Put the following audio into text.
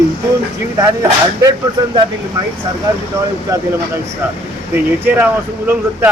हितून जिवीत हानी 100% जातली. मागीर सरकार बी दोळे उक्ते जातले म्हाका दिसता. ते हेचेर हांव असो उलोवंक सोदता.